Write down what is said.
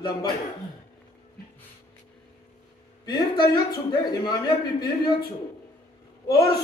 لمبائی۔ پیر تا یودسُوک دے، امامیہ پی پیر یودسُوک۔ اور۔